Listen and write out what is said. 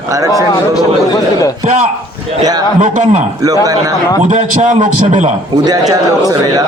आरक्षण बोगस दिलं. त्या त्या लोकांना लोकांना उद्याच्या लोकसभेला उद्याच्या लोकसभेला.